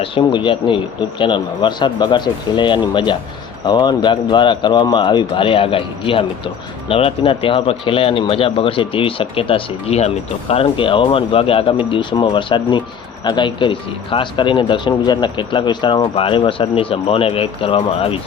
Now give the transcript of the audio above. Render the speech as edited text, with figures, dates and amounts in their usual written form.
પશ્ચિમ ગુજરાતની યુટ્યુબ ચેનલમાં વરસાદ બગાડશે ખેલૈયાની મજા, હવામાન વિભાગ દ્વારા કરવામાં આવી ભારે આગાહી. જી હા મિત્રો, નવરાત્રિના તહેવાર પર ખેલૈયાની મજા બગડશે તેવી શક્યતા છે. જી હા મિત્રો, કારણ કે હવામાન વિભાગે આગામી દિવસોમાં વરસાદની આગાહી કરી છે. ખાસ કરીને દક્ષિણ ગુજરાતના કેટલાક વિસ્તારોમાં ભારે વરસાદની સંભાવના વ્યક્ત કરવામાં આવી છે.